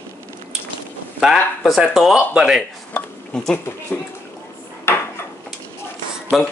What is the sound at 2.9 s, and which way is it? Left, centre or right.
Dishes, centre.